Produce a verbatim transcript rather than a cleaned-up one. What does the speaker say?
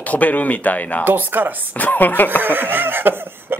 飛べるみたいな。ドスカラス。